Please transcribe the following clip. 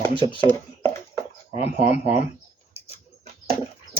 อมสุดๆ หอมหอมหอม